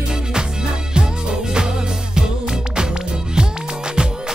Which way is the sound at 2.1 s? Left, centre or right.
Right.